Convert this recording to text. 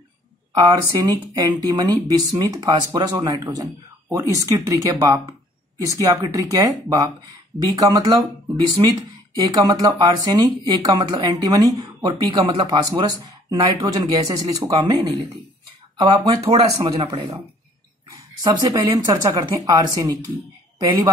Arsenic, antimony, bismuth, phosphorus और nitrogen. और इसकी ट्रिक है बाप। इसकी आपकी ट्रिक क्या है? बाप। बी का मतलब बिस्मिथ, ए का मतलब आर्सेनिक, ए का मतलब एंटीमनी और पी का मतलब phosphorus. Nitrogen gas है इसलिए इसको काम में नहीं लेती। अब आपको थोड़ा समझना पड़ेगा। सबसे पहले हम चर्चा करते हैं आर्सेनिक की। पहली बात।